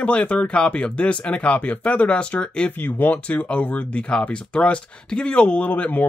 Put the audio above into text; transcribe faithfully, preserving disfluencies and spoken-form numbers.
Play a third copy of this and a copy of Feather Duster if you want to over the copies of Thrust to give you a little bit more.